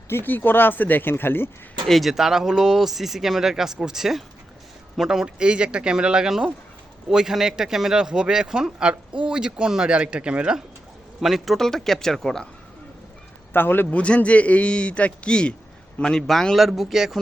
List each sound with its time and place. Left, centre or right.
0.1 s speech: left
1.9 s speech: centre
13.5 s speech: left
13.9 s a man's voice: centre